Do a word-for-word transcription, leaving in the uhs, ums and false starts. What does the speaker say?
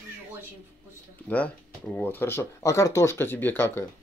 Очень вкусно. Да? Вот, хорошо. А картошка тебе как?